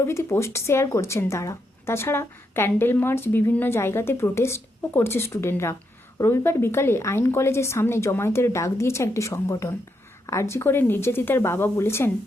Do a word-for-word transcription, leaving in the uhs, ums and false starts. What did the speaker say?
প্রভৃতি post share করছেন তারা। তাছাড়া ক্যান্ডেল মার্চ, বিভিন্ন জায়গাতে প্রোটেস্টও করছে স্টুডেন্টরা। রবিবার বিকালে আইন কলেজের সামনে জমায়েতের ডাক দিয়েছে একটি সংগঠন। আরজি করে নির্যাতিতার বাবা বলেছেন।